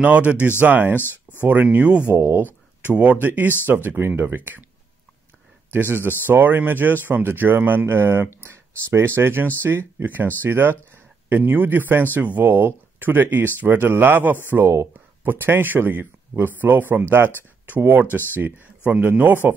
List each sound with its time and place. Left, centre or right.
0.0 s speech: right
0.9 s speech: left
1.4 s speech: right
5.7 s speech: right
18.0 s speech: left
18.3 s speech: right